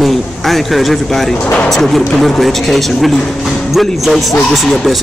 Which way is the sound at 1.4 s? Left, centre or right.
Left.